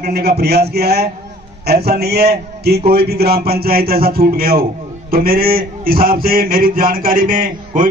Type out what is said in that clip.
करने का प्रयास किया है। ऐसा नहीं है कि कोई भी ग्राम पंचायत ऐसा छूट गया हो। तो मेरे हिसाब से, मेरी जानकारी में कोई।